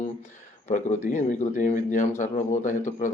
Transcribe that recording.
ప్రకృతిం వికృతిం విద్యాం సర్వభూతహితప్రదాం.